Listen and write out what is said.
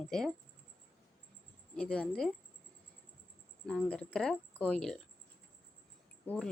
இது வந்து நாங்கள் இருக்கிற கோயில் ஊரில்.